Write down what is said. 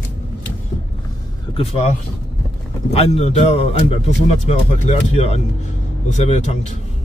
Hab gefragt. Eine Person hat es mir auch erklärt, hier, selber getankt.